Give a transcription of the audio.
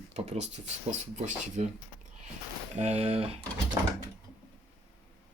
Po prostu w sposób właściwy.